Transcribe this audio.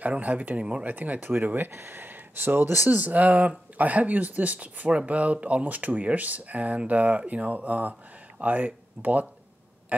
I don't have it anymore. I think I threw it away. So this is, I have used this for about almost 2 years, and I bought